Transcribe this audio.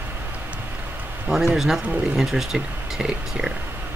Well, I mean, there's nothing really interesting to take here.